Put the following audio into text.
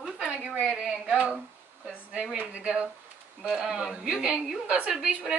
We finna get ready and go, cause they ready to go. But you can go to the beach with us.